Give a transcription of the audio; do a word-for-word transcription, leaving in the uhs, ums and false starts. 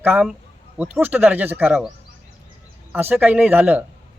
काम उत्कृष्ट दर्जाचं करावं. असं काही नाही झालं.